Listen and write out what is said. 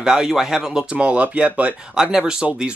Value. I haven't looked them all up yet, but I've never sold these.